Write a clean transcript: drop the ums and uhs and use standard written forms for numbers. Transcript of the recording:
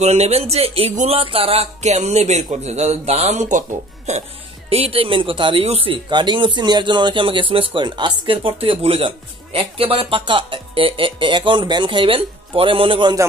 করে নেবেন যে এগুলা তারা কেমনে বের করেছে, তাদের দাম কত। হ্যাঁ, এইটাই মেন কথা। আর UC carding UC নেওয়ার জন্য অনেকে আমাকে SMS করেন, আজকের পর থেকে ভুলে যান, একেবারে পাক্কা অ্যাকাউন্ট ব্যান খাইবেন। পরে মনে করেন যে।